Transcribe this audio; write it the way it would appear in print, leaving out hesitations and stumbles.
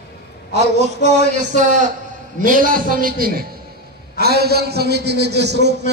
और उसको इस मेला समिति ने, आयोजन समिति ने जिस रूप में।